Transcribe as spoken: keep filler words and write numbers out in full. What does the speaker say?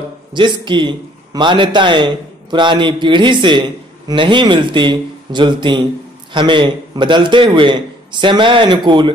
जिसकी मान्यताएं पुरानी पीढ़ी से नहीं मिलती जुलती। हमें बदलते हुए समय अनुकूल।